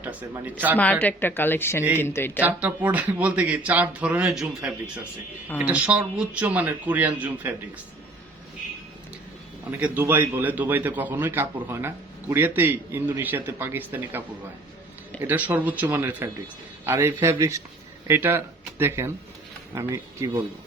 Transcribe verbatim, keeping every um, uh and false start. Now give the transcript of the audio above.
আছে, মানে স্মার্ট একটা কালেকশন কিন্তু এটা। চারটা প্রোডাক্ট বলতে কি চার ধরনের জুম ফ্যাব্রিক্স আছে। এটা সর্বোচ্চ মানের Korean zoom fabrics. অনেকে দুবাই বলে, দুবাইতে কখনোই কাপড় হয় না, কোরিয়াতেই, ইন্দোনেশিয়াতে, পাকিস্তানি কাপড় হয়। এটা সর্বোচ্চ মানের ফ্যাব্রিক্স। আর এই ফ্যাব্রিক্স এটা দেখেন, আমি কি বলবো।